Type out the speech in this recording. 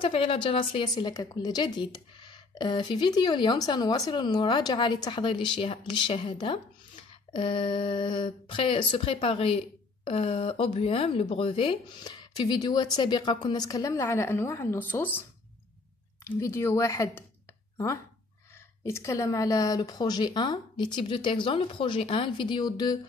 وتفعيل الجرس ليصلك كل جديد. في فيديو اليوم سنواصل المراجعة للتحضير للشهادة، se préparer au BEM، le brevet. في فيديوهات سابقة كنا تكلمنا على أنواع النصوص. فيديو واحد يتكلم على le projet 1، les types de texte dans le projet 1. الفيديو 2.